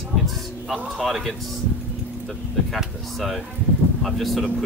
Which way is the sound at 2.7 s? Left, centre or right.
Centre.